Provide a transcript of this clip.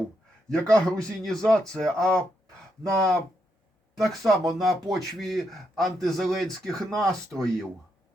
Яка грузинізація, а так само на почві антизеленських настроїв.